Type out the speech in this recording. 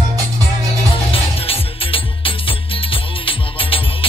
(no speech)